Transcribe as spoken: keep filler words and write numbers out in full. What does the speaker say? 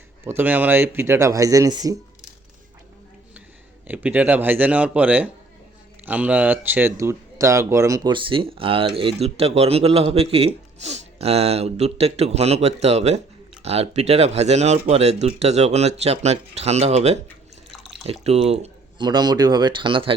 প্রথমে আমরা এই পিঠাটা ভাইজে নিছি। এই পিঠাটা ভাইজে নেওয়ার পরে আমরা হচ্ছে দুধটা গরম করছি। আর এই দুধটা গরম করলে হবে কি, দুধটা একটু ঘন করতে হবে। আর পিঠাটা ভাজা নেওয়ার পরে দুধটা যখন হচ্ছে আপনার ঠান্ডা হবে, একটু মোটামুটিভাবে ঠান্ডা থাকবে।